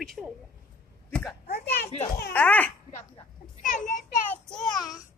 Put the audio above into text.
पीछे।